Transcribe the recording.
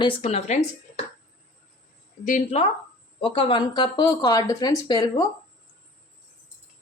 వేసుకున్నా ఫ్రెండ్స్. దీంట్లో ఒక 1 cup curd friends, పెరుగు.